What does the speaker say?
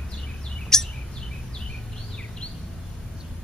(no speech)